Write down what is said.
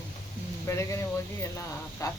ಬೆಳಗ್ಗೆನೆ ಹೋಗಿ ಎಲ್ಲ ಕಾಫಿ.